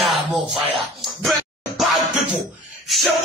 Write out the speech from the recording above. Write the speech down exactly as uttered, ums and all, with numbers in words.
More fire. Bad people. Hwɛ.